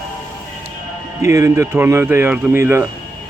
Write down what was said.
Diğerinde tornavida yardımıyla.